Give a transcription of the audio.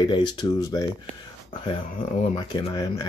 Payday's Tuesday. Hell, what am I kidding? I am.